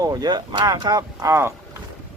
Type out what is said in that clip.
เยอะมากครับอ้าว